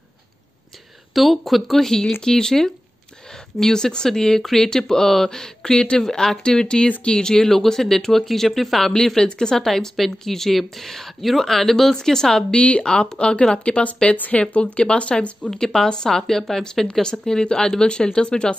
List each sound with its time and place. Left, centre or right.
1.1 s speech: centre
2.2 s speech: centre
3.7 s speech: left
4.4 s speech: centre
4.6 s speech: centre
5.9 s speech: centre
7.4 s speech: centre
8.9 s speech: centre
9.7 s speech: centre
12.5 s speech: left
13.2 s speech: left
14.4 s speech: left
15.5 s speech: centre; by 18.6 s left